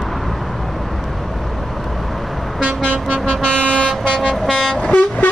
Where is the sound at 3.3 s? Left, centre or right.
Left.